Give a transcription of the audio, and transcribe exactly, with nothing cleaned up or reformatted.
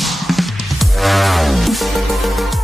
(no speech)